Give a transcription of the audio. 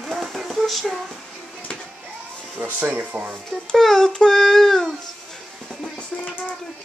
I'll sing it for him. The Bell Twins.